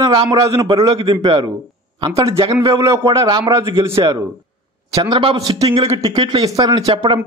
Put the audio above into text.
రామరాజును బరిలోకి దింపారు. అంతటి జగన్ వేవ్లో కూడా రామరాజు గెలిచారు. చంద్రబాబు సిట్టింగులకు టికెట్లు ఇస్తానని చెప్పడం.